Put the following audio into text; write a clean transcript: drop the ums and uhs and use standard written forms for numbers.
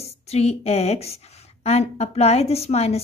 3x and apply this minus